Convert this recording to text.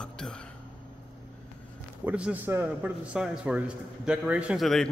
What is this? What are the signs for? Is decorations? Are they